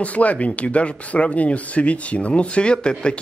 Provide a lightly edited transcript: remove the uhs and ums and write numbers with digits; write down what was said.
Слабенький, даже по сравнению с цветином. Ну, цвет — это такие.